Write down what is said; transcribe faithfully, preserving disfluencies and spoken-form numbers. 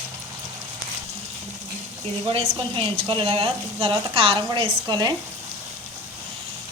ఇది కూడా వేసి కొంచెం వేయించుకోవాలి ఇలాగా. తర్వాత కారం కూడా వేసుకోవాలి.